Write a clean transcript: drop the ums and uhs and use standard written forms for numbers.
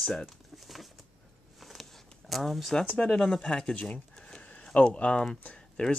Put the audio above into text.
Set. So that's about it on the packaging. Oh, there is